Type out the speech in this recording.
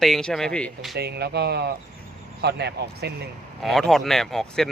เตงใช่ไหมพี่ ตรงเตงแล้วก็ ถอดแหนบออกเส้นหนึ่ง อ๋อถอดแหนบออกเส้น